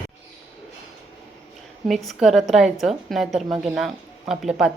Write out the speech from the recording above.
Mix करत राहायचं, नाहीतर मग ना आपले पात.